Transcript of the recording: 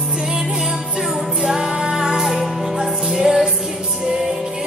Sent him to die. I scarce can take it.